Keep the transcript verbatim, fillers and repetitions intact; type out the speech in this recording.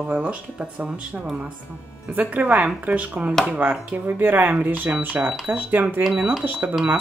Ложки подсолнечного масла. Закрываем крышку мультиварки, выбираем режим жарко, ждем две минуты, чтобы масло